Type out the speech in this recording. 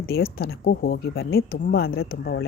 ದೇವಸ್ಥಾನಕ್ಕೂ ಹೋಗಿ ಬನ್ನಿ. ತುಂಬ ಅಂದರೆ ತುಂಬ ಒಳ್ಳೆ.